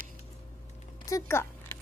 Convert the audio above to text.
这个。